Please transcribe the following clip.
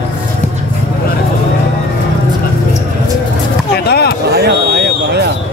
Eto. Bahaya, bahaya, bahaya.